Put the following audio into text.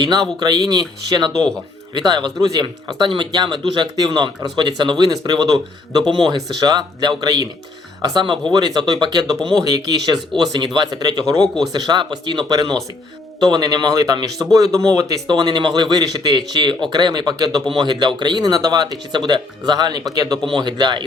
Війна в Україні ще надовго. Вітаю вас, друзі! Останніми днями дуже активно розходяться новини з приводу допомоги США для України. А саме обговорюється той пакет допомоги, який ще з осені 23-го року США постійно переносить. То вони не могли там між собою домовитись, то вони не могли вирішити, чи окремий пакет допомоги для України надавати, чи це буде загальний пакет допомоги для